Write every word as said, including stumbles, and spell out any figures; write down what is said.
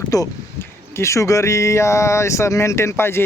शकतो की शुगर ही या असं मेंटेन पाहिजे.